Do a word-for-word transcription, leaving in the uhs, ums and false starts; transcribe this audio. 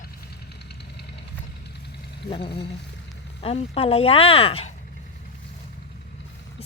Ng ampalaya.